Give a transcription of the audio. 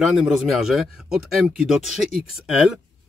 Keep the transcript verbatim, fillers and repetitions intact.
Rozmiarze od M do trzy X L.